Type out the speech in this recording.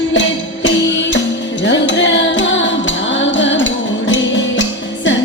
എത്തി രൗദ്രമാം ഭാവമോടെ.